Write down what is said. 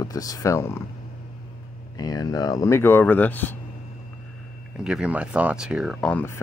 With this film. And let me go over this and give you my thoughts here on the film.